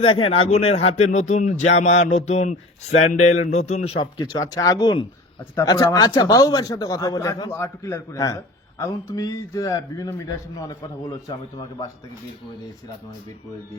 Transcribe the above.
দেখেন আগুনের হাতে নতুন জামা, নতুন স্যান্ডেল, নতুন সবকিছু। আচ্ছা আগুন, আচ্ছা, তারপর আচ্ছা বাবু ভাইয়ের সাথে কথা বলি এখন। আটু ক্লিয়ার করে। হ্যাঁ। আগুন, তুমি যে বিভিন্ন মিডিয়ার সামনে অনেক কথা বলেছো, আমি তোমাকে বাসা থেকে বের করে দিয়েছি, রাত তোমাকে বের করে।